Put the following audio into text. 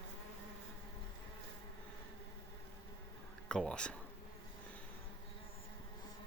Клас.